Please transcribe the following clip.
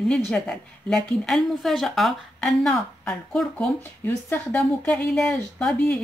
للجدل، لكن المفاجأة أن الكركم يستخدم كعلاج طبيعي.